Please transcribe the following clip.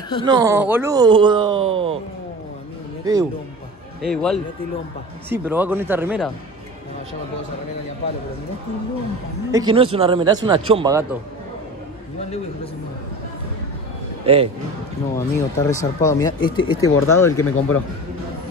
No, boludo. No, amigo, mirá qué lompa. Igual. Mirá qué lompa. Sí, pero va con esta remera. No, ya me pongo esa remera ni a palo, pero mirá qué lompa, amigo. Es que no es una remera, es una chomba, gato. Iván Lewis parece nuevo. No, amigo, está resarpado. Mirá, este bordado el que me compró.